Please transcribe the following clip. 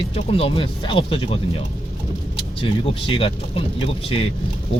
조금 넘으면 싹 없어지거든요. 지금 7시가 조금 7시.